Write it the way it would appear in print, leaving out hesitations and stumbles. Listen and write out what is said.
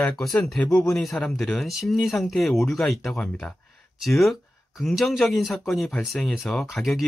할 것은 대부분의 사람들은 심리 상태에 오류가 있다고 합니다. 즉, 긍정적인 사건이 발생해서 가격이